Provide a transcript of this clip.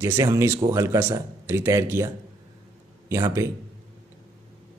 जैसे हमने इसको हल्का सा रिटायर किया यहाँ पे।